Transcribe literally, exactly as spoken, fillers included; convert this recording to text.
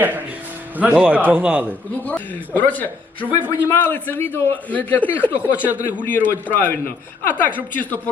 Значить, Давай, так. погнали. Ну, коро- коротше, щоб ви понімали, це відео не для тих, хто хоче відрегулювати правильно, а так, щоб чисто.